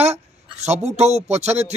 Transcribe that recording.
ସବୁଠୁ ପଛରେ।